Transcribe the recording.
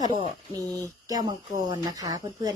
ก็มีแก้วมังกรนะคะ เพื่อนๆ